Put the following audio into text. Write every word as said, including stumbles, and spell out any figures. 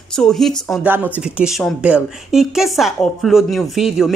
to hit on that notification bell in case I upload new video.